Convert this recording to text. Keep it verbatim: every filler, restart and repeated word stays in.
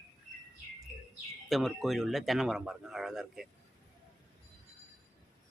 உத்தமர் கோயில் உள்ள தென்னை மரம் பாருங்கள், அழகாக இருக்குது.